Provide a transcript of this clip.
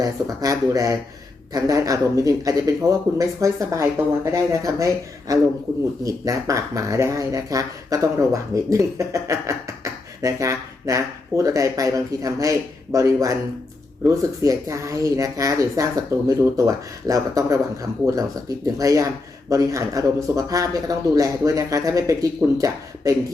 สุขภาพดูแลทางด้านอารมณ์นิดนึงอาจจะเป็นเพราะว่าคุณไม่ค่อยสบายตัวก็ได้นะทำให้อารมณ์คุณหงุดหงิดนะ ปากหมาได้นะคะ ก็ต้องระวังนิดนึง นะคะนะพูดอะไรไปบางทีทำให้บริวารรู้สึกเสียใจนะคะ หรือสร้างศัตรูไม่รู้ตัว เราก็ต้องระวังคำพูดเราสักนิดหนึ่งพยายามบริหารอารมณ์สุขภาพเนี่ยก็ต้องดูแลด้วยนะคะ ถ้าไม่เป็นที่คุณจะเป็นที่